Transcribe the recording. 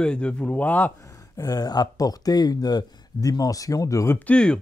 Et de vouloir apporter une dimension de rupture.